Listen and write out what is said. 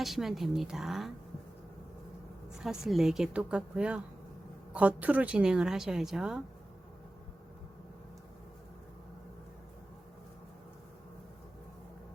하시면 됩니다. 사슬 4개 똑같고요. 겉으로 진행을 하셔야죠.